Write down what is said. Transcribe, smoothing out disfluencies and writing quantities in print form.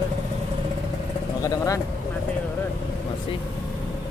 Nggak kedengeran? Masih lurus. Masih.